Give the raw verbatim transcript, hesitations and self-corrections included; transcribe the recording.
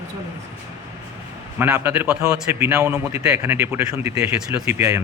চলে গেছে। মানে আপনাদের কথা হচ্ছে, বিনা অনুমতিতে এখানে ডেপুটেশন দিতে এসেছিল সিপিআইএম।